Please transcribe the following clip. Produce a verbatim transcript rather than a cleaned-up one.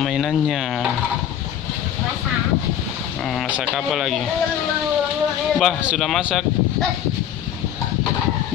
Mainannya. Masak. Hmm, masak apa lagi? Bah, sudah masak.